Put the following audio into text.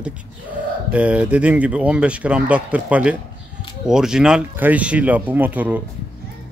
Dediğim gibi 15 gram Dr. Pali orijinal kayışıyla bu motoru.